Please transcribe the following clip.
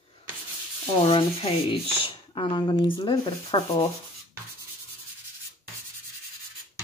All around the page. And I'm going to use a little bit of purple.